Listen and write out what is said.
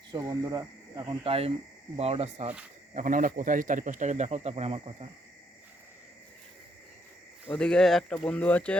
So বন্ধুরা, এখন time 12টা 7। এখন আমরা কোথায় আছি চারিপাশটাকে দেখাও, তারপরে আমার কথা। ওদিকে একটা বন্ধু আছে।